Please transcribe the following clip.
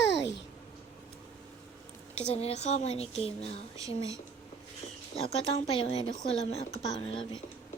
ย แต่ตอนนี้เราเข้ามาในเกมแล้วใช่ไหม เราก็ต้องไปโรงเรียนทุกคนเราไม่เอากระเป๋านะเราเนี่ย